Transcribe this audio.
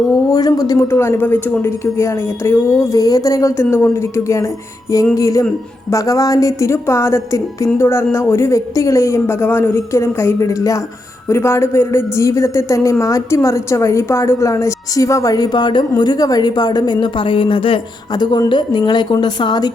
എപ്പോഴും ബുദ്ധിമുട്ടുകൾ അനുഭവിച്ചു കൊണ്ടിരിക്കുകയാണ്, എത്രയോ വേദനകൾ തിന്നുകൊണ്ടിരിക്കുകയാണ്. എങ്കിലും ഭഗവാന്റെ തിരുപാദത്തിൽ പിന്തുടർന്ന ഒരു വ്യക്തികളെയും ഭഗവാൻ ഒരിക്കലും കൈവിടില്ല. ഒരുപാട് പേരുടെ ജീവിതത്തെ തന്നെ മാറ്റിമറിച്ച വഴിപാടുകളാണ് ശിവ വഴിപാടും മുരുക വഴിപാടും എന്ന് പറയുന്നത്. അതുകൊണ്ട് നിങ്ങളെക്കൊണ്ട്